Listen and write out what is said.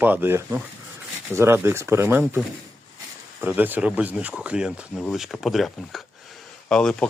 Падає. Ну, заради експерименту прийдеться робити знижку клієнту, невеличка подряпинка. Але по